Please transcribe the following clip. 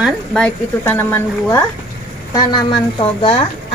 Baik itu tanaman buah, tanaman toga,